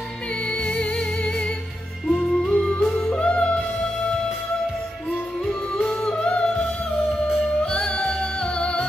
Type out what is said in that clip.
Me. Ooh, ooh, oh.